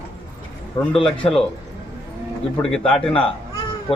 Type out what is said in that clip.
2 లక్షలు ఇప్పటికి దాటిన.